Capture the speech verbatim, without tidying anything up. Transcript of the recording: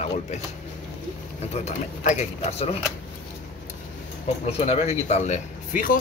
Golpes. Entonces también hay que quitárselo. Conclusión, había que quitarle fijos.